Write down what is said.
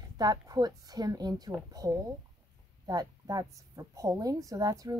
That puts him into a poll. That's for polling. So that's really